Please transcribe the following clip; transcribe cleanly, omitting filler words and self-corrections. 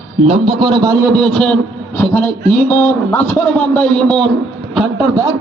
লম্বা করে বাড়িয়ে দিয়েছেন, সেখানে ইমন নাছর বান্দা ইমন সেন্টার ব্যাক।